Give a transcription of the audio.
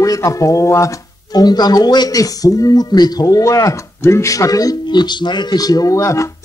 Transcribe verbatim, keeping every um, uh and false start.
Alter Bauer und ein alte Fut mit Haar wünscht ein glückliches neues Jahr.